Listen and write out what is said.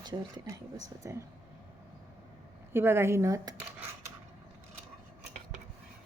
याच्यावरती नाही बसवत आहे. ही बघा ही नथ.